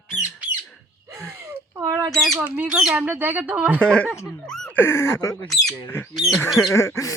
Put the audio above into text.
ওরা দেখো মিকো কেমনে দেখে তোমার।